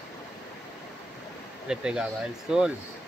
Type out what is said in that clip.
Le pegaba el sol.